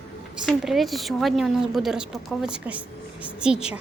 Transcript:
Всім привіт! І сьогодні у нас буде розпаковочка Стіча.